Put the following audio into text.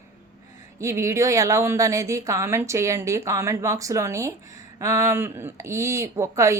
ఈ వీడియో ఎలా ఉందనేది కామెంట్ చేయండి. కామెంట్ బాక్స్లోని ఈ ఒక్క.